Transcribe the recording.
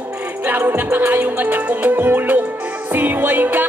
Klaro na kaayo nga dako mo ulo. Siway ka.